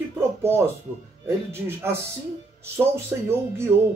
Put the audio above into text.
Que propósito? Ele diz, assim só o Senhor o guiou.